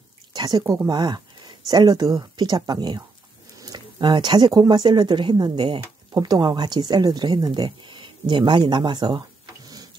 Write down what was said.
자색 고구마 샐러드 피자빵이에요. 자색 고구마 샐러드를 했는데 봄동하고 같이 샐러드를 했는데 이제 많이 남아서.